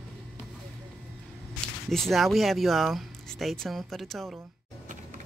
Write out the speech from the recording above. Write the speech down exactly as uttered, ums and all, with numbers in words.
This is all we have, you all. Stay tuned for the total.